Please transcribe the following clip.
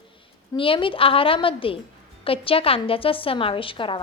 नियमित आहारामध्ये कच्च्या कांद्याचा समावेश करावा.